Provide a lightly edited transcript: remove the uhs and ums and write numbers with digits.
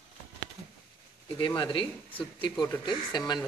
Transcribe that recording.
இதே மாதிரி சுற்றி போட்டுட்டு செம்மண்.